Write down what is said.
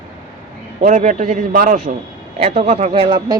পরে পেয়ারটা যদি 1200। এত কথা কয়ে লাভ নাই।